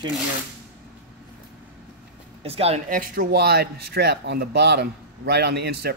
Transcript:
Gear. It's got an extra wide strap on the bottom, right on the instep.